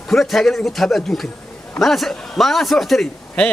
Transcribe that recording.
Kula taagan igu taaba adduunkan. Maanaan se wax taray.